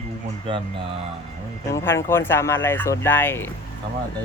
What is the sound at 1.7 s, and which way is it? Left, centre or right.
Speech, centre.